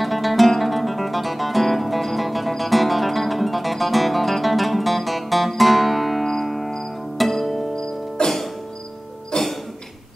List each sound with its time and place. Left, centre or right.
0.0 s music: centre
7.7 s music: centre
9.3 s music: centre